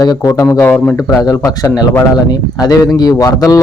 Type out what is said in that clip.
అలాగే కూటమి గవర్నమెంట్ ప్రజల పక్షాన్ని నిలబడాలని, అదేవిధంగా ఈ వరదల్లో.